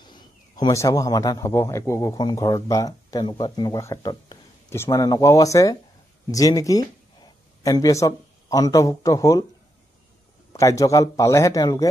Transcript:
সমস্যাবোৰ সমাধান হ'ব একো একোখন ঘৰত বা তেনেকুৱা তেনেকুৱা ক্ষেত্ৰত। কিছুমান এনেকুৱাও আছে যি নেকি NPSত অন্তৰ্ভুক্ত হ'ল, কাৰ্যকাল পালেহে তেওঁলোকে।